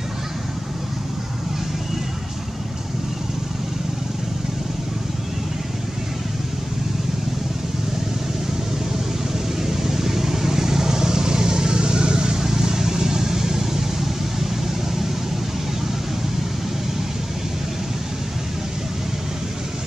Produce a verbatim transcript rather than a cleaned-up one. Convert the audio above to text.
(no speech)